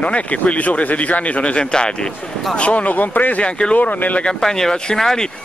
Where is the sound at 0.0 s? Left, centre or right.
Left.